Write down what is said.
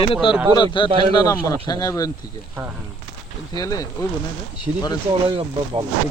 এনে তার গোড়া ঠেঙ্গা নামবো না, ঠেঙ্গাইবেন থেকে। হ্যাঁ হ্যাঁ। এন থেকে এলে ওইব না এটা? সিঁড়ি চলাই ভালো।